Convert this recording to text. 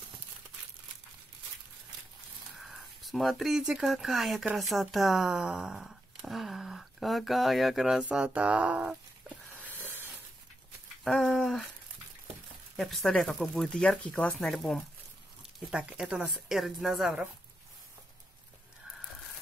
Смотрите, какая красота! Какая красота! Я представляю, какой будет яркий, классный альбом. Итак, это у нас «Эра динозавров».